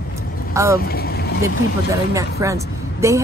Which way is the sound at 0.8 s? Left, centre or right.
Left.